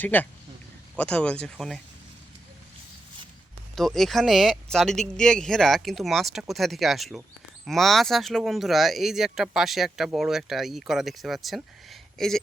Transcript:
ঠিক না? কথা বলছে ফোনে। তো এখানে চারিদিক দিয়ে ঘেরা, কিন্তু মাছটা কোথায় থেকে আসলো? মাছ আসলো বন্ধুরা, এই যে একটা পাশে একটা বড় একটা ই করা দেখতে পাচ্ছেন, এই যে।